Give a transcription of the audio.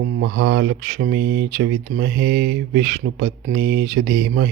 महालक्ष्मी च विद्महे विष्णुपत्नी च धीमहि।